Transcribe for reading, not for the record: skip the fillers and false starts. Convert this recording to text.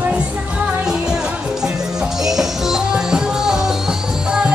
Sayang.